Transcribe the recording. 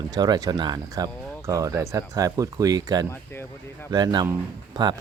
ชาวไร่ชาวนานะครับ ก็ได้ทักทายพูดคุยกัน และนำภาพ